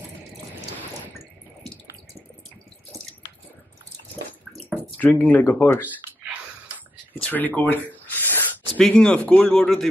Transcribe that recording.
Drinking like a horse. It's really cold. Speaking of cold water, the